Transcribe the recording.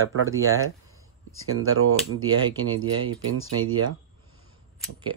Stapler दिया है, इसके अंदर वो दिया है कि नहीं दिया है, ये पिंस नहीं दिया। ओके।